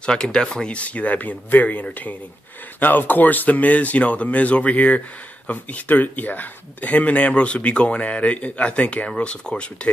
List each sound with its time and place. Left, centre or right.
0.0 s speech: centre
0.7 s speech: left